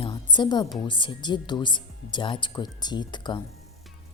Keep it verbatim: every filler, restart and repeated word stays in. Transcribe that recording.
Це бабуся, дідусь, дядько, тітка.